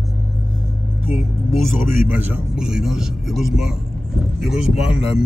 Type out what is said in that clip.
Pour bozwa image, bozwa image. Heureusement, heureusement na.